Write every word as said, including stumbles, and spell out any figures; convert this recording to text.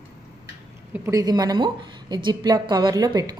ఇప్పుడు ఇది మనము జిప్లాక్ కవర్లో పెట్టుకు.